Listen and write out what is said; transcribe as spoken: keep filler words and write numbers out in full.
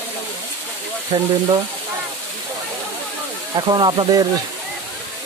ফ্রেন্ডবৃন্দ, এখন আপনাদের।